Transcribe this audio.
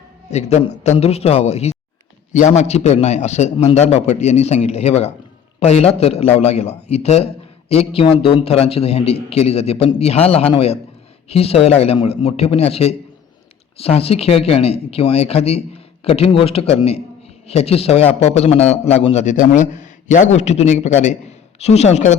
एकदम तंदुरुस्त व्हावं ही यामागची प्रेरणा आहे, असं मंदार बापट यांनी सांगितलं. हे बघा, पहिला थर लावला गेला. इथं एक किंवा दोन थरांची दहीहंडी केली जाते, पण ह्या लहान वयात ही सवय लागल्यामुळं मोठेपणी असे साहसी खेळ खेळणे किंवा एखादी कठीण गोष्ट करणे ह्याची सवय आपोआपच मनाला लागून जाते. त्यामुळे या गोष्टीतून एक प्रकारे सुसंस्कार.